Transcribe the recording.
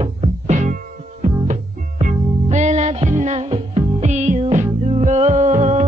Well, I did not see you the road.